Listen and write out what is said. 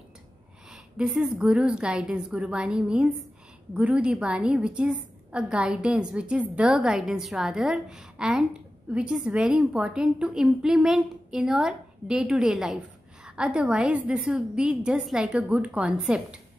This is Guru's guidance. Gurbani means Guru di Bani, which is a guidance, which is the guidance rather, and which is very important to implement in our day-to-day life. Otherwise, this will be just like a good concept.